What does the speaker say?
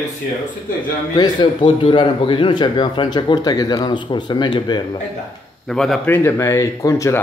Pensiero, se tu hai già Questo può durare un pochettino, cioè abbiamo Franciacorta che è dell'anno scorso, è meglio berla. Dai. Le vado a prendere, ma è congelata.